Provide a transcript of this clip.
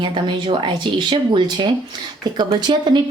અહીંયા તમે જો, આ જે ઈસબગુલ છે તે કબજિયાત અને